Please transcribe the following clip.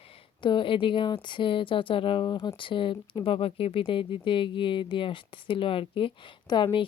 তো এদিকে হচ্ছে চাচারাও হচ্ছে বাবাকে বিদায় দিতে গিয়ে দিয়ে আসতেছিল আর কি। তো আমি।